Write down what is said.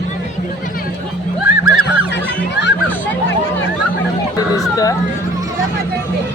दिसतं.